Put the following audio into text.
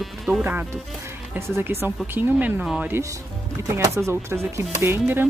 Dourado. Essas aqui são um pouquinho menores e tem essas outras aqui bem grandes.